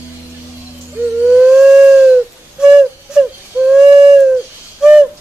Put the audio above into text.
(no speech)